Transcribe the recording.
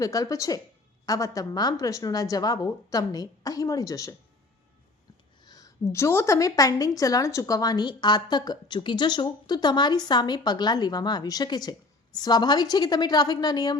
વિકલ્પ છે? આવા તમામ પ્રશ્નોના જવાબો તમને અહીં મળી જશે. જો તમે પેન્ડિંગ ચલણ ચૂકવવાની આ તક ચૂકી જશો તો તમારી સામે પગલાં લેવામાં આવી શકે છે. સ્વાભાવિક છે કે તમે ટ્રાફિકના નિયમ.